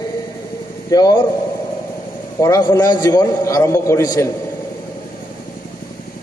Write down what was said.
তেওঁৰ পঢ়া শুনা জীৱন আৰম্ভ কৰিছিল।